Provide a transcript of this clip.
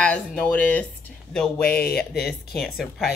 Guys noticed the way this Cancer